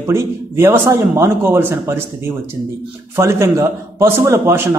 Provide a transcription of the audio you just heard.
వ్యవసాయం మానుకోవలసిన పరిస్థితి వచ్చింది. ఫలితంగా పశువుల పోషణ.